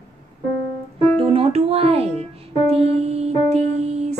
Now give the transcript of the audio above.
ดูโน้ตด้วย D D.